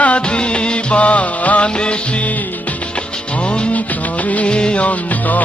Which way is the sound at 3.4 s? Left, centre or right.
Left.